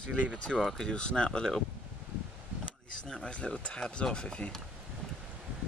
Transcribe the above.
You leave it too hard because you'll snap the little, you snap those little tabs off if you.